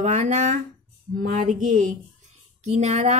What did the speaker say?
જવાના માર્ગે કિનારા.